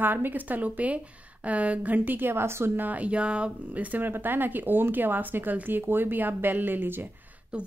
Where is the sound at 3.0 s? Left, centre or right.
Right.